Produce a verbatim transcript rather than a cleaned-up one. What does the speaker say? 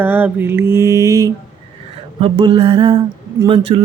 జాబిలి మబ్బులారా మంచు.